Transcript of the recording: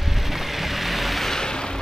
(no speech)